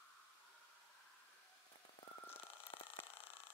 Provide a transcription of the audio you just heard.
(no speech)